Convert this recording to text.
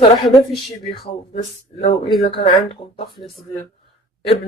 صراحة ما في شي بيخوف، بس لو إذا كان عندكم طفل صغير، ابن.